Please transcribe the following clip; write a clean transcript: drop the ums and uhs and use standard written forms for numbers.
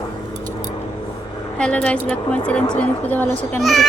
Hello guys, back to my channel Chiranjit Puja. ভালো আছে কেন?